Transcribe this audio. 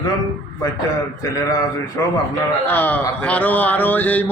বাচ্চা ছেলেরা আছে সব আপনার আরো এই।